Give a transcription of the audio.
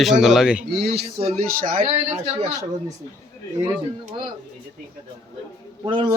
সুন্দর লাগে। 20, 40, 60, 80, 100 গজ নিচে। এই রেডি।